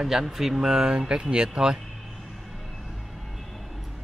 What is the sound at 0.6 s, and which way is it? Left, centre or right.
Speech, centre.